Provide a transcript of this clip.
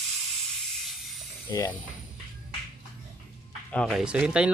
Ayan. Okay, so hintayin.